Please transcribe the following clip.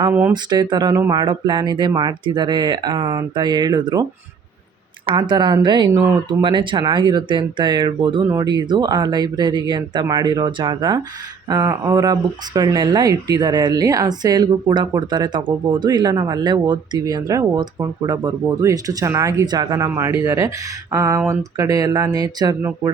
Home stay ಥರನೂ ಮಾಡೋ plan ಇದೆ, ಮಾಡ್ತಿದ್ದಾರೆ ಅಂತ ಹೇಳಿದ್ರು. ಆ ಥರ ಅಂದರೆ ಇನ್ನೂ ತುಂಬಾ ಚೆನ್ನಾಗಿರುತ್ತೆ ಅಂತ ಹೇಳ್ಬೋದು. ನೋಡಿ, ಇದು ಆ ಲೈಬ್ರರಿಗೆ ಅಂತ ಮಾಡಿರೋ ಜಾಗ. ಅವರ ಬುಕ್ಸ್ಗಳನ್ನೆಲ್ಲ ಇಟ್ಟಿದ್ದಾರೆ ಅಲ್ಲಿ. ಆ ಸೇಲ್ಗೂ ಕೂಡ ಕೊಡ್ತಾರೆ, ತಗೋಬೋದು. ಇಲ್ಲ ನಾವು ಅಲ್ಲೇ ಓದ್ತೀವಿ ಅಂದರೆ ಓದ್ಕೊಂಡು ಕೂಡ ಬರ್ಬೋದು. ಎಷ್ಟು ಚೆನ್ನಾಗಿ ಜಾಗನ ಮಾಡಿದ್ದಾರೆ. ಒಂದು ಕಡೆ ಎಲ್ಲ ನೇಚರ್ನು ಕೂಡ.